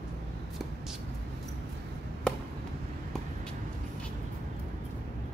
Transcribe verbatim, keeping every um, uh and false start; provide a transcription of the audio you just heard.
(no speech)